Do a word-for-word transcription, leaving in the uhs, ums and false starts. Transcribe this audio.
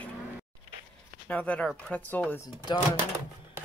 Now that our pretzel is done,